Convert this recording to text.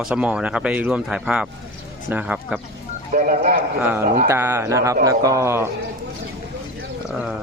สมนะครับได้ร่วมถ่ายภาพ นะครับกับ หลวงตานะครับ แล้วก็